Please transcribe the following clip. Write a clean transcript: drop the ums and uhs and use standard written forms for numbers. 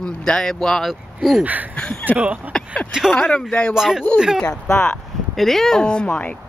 Daiwa. Ooh. Autumn Daiwa. Look at that. It is. Oh my.